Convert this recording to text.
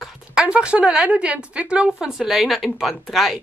Gott. Einfach schon allein nur die Entwicklung von Celaena in Band 3.